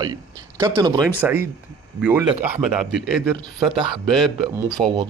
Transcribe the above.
طيب كابتن إبراهيم سعيد بيقول لك أحمد عبد القادر فتح باب مفاوضات.